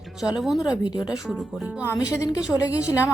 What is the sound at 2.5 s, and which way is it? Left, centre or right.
Speech, left.